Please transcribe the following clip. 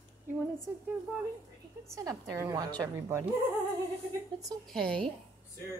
You want to sit there, buddy? You can sit up there and watch everybody. It's okay.